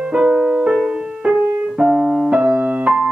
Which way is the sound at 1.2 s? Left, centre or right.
Right.